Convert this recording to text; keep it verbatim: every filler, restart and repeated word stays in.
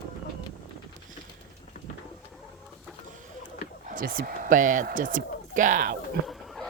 เจ็ดสิบแปด เจ็ดสิบเก้า